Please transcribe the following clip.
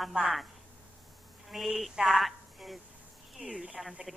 A month. To me, that is huge and significant.